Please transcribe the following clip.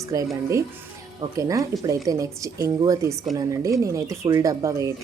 Subscribe అండి, ఓకేనా. ఇప్పుడైతే నెక్స్ట్ ఇంగువ తీసుకున్నానండి. నేనైతే ఫుల్ డబ్బా.